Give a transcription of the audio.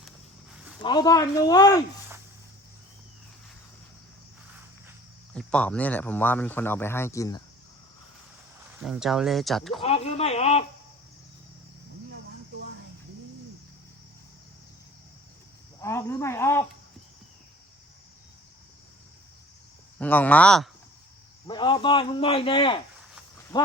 เผาบ้านนะเว้ย ไอ้ปอบเนี่ยแหละผมว่าเป็นคนเอาไปให้กินอะแม่งเจ้าเล่ห์จัด ออกหรือไม่ออก ออกหรือไม่ออก มึงออกมา ไม่ออกบ้านมึงไม่แน่